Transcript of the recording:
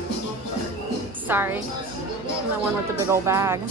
Sorry. I'm the one with the big old bag.